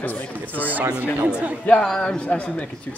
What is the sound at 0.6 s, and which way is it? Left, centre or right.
Speech, right.